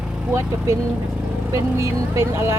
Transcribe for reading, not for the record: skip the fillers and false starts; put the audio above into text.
กลัวจะเป็นวินเป็นอะไร